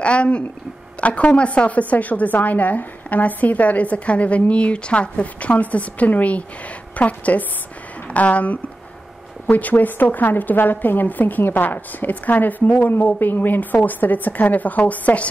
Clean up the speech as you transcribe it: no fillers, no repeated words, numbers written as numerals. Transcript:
I call myself a social designer, and I see that as a kind of a new type of transdisciplinary practice, which we're still kind of developing and thinking about. It's kind of more and more being reinforced that it's a kind of a whole set